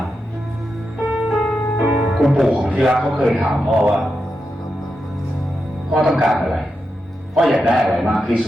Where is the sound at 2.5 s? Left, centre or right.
Centre.